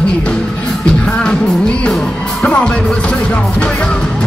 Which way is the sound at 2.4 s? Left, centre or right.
Centre.